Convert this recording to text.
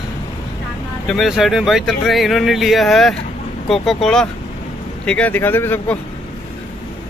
तो मेरे साइड में भाई चल रहे हैं, इन्होंने लिया है कोका कोला, ठीक है, दिखा दे भी सबको।